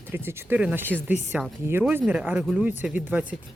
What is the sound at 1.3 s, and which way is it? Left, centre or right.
Speech, centre.